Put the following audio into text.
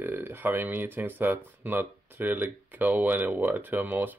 Having meetings that not really go anywhere to most.